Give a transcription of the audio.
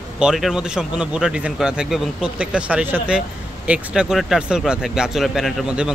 বডিটার মধ্যে সম্পূর্ণ বুটা ডিজাইন করা থাকবে এবং প্রত্যেকটা শাড়ির সাথে এক্সট্রা করে টার্সেল করা থাকবে আঁচলের প্যানেলটার মধ্যে এবং।